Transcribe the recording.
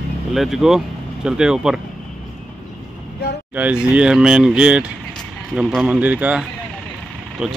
Let's go, चलते हैं ऊपर। गाइस ये है मेन गेट गुम्फा मंदिर का। तो।